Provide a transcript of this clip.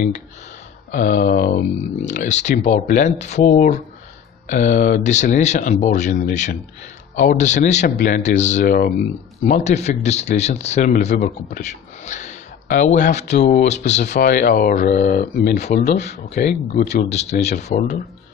Steam power plant for desalination and power generation. Our desalination plant is multi-effect distillation, thermal vapor compression. We have to specify our main folder. Okay, go to your destination folder.